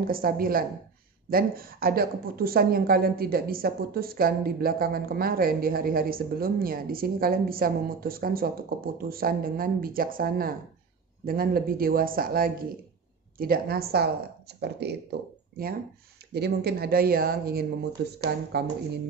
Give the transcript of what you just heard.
Kestabilan. Dan ada keputusan yang kalian tidak bisa putuskan di belakangan kemarin, di hari-hari sebelumnya. Di sini kalian bisa memutuskan suatu keputusan dengan bijaksana, dengan lebih dewasa lagi, tidak ngasal seperti itu, ya. Jadi mungkin ada yang ingin memutuskan kamu ingin